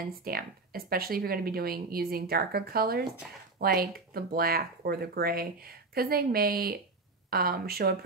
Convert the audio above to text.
Stamp, especially if you're going to be using darker colors like the black or the gray, because they may show a